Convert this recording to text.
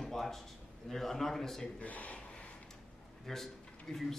Watched, and I'm not going to say that there's if you.